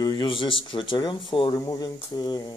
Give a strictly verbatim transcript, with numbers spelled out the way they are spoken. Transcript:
You use this criterion for removing uh,